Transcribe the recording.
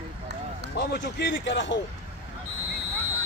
Vamos, Chuquini, carajo.